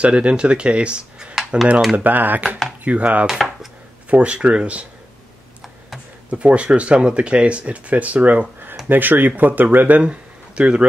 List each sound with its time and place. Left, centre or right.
0.0 s speech: right
2.0 s speech: right
3.3 s chopping: centre
4.1 s speech: right
6.3 s speech: right
8.8 s speech: right
10.0 s speech: right